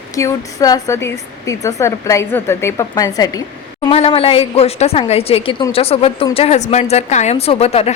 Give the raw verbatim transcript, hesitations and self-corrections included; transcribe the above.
क्यूटसं असं ती तिचं सरप्राईज होतं ते पप्पांसाठी. तुम्हाला मला एक गोष्ट सांगायची आहे की तुमच्यासोबत तुमच्या हजबंड जर कायम सोबत.